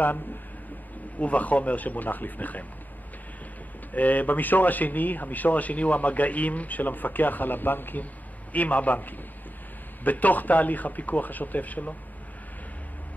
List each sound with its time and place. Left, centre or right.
1.2 s speech: left
3.9 s a man's voice: left
8.5 s a man's voice: left